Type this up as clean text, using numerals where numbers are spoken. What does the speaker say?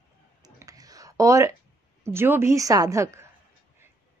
और जो भी साधक